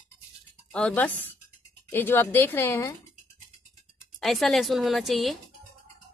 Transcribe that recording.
और बस ये जो आप देख रहे हैं ऐसा लहसुन होना चाहिए।